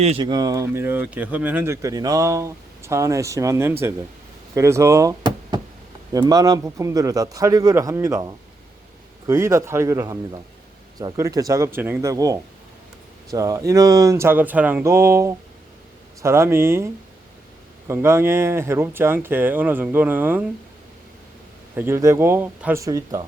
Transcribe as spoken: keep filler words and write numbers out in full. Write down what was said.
지금 이렇게 흠의 흔적들이나 차 안에 심한 냄새들, 그래서 웬만한 부품들을 다 탈거를 합니다. 거의 다 탈거를 합니다. 자, 그렇게 작업 진행되고, 자, 이런 작업 차량도 사람이 건강에 해롭지 않게 어느 정도는 해결되고 탈 수 있다.